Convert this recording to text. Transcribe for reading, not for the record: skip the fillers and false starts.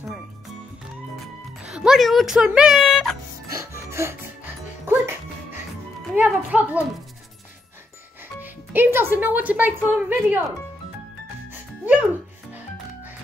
Alright. Why do you look so mad? Quick! We have a problem. Eve doesn't know what to make for a video. You!